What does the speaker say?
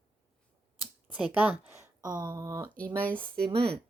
제가 이 말씀은